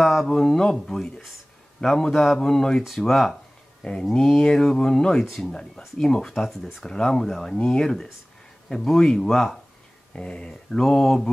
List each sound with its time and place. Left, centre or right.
0.0 s speech: centre
7.2 s speech: centre
7.5 s speech: centre